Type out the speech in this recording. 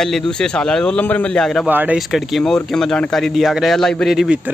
पहले दूसरे साल वाले रोल नंबर में लिया करा बाहर इस खड़की में और क्या मैं जानकारी दिया करा लाइब्रेरी भीतर।